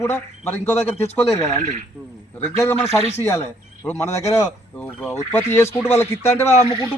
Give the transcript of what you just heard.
కూడా మరి ఇంకో దగ్గర తెచ్చుకోలేరు కదా అండి. రెగ్యులర్గా మనం సర్వీస్ ఇవ్వాలి. ఇప్పుడు మన దగ్గర ఉత్పత్తి చేసుకుంటూ వాళ్ళకి ఇస్తా అంటే వాళ్ళు అమ్ముకుంటూ.